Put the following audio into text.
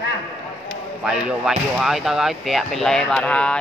វាយយកវាយយកហើយទៅហើយតាក់ពីលេបាត់ហើយ។